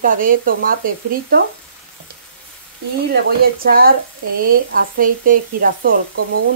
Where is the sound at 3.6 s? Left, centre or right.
Right.